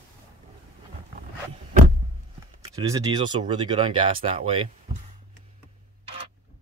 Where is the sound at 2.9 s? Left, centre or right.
Centre.